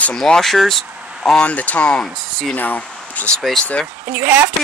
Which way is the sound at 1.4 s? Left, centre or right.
Left.